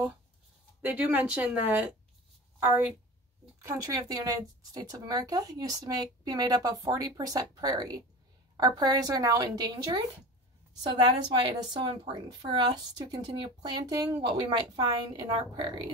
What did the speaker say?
They do mention that our country of the United States of America used to be made up of 40% prairie. Our prairies are now endangered, so that is why it is so important for us to continue planting what we might find in our prairies.